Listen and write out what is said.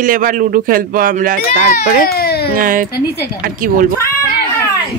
এবার লুডো খেলবো আমরা। তারপরে আর কি বলবো।